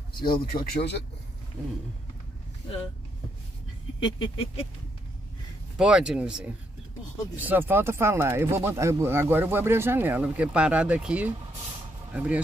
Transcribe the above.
See how the truck shows it? Pode, Lucy? Só falta falar. Eu vou botar, agora eu vou abrir a janela, porque parada aqui, abrir a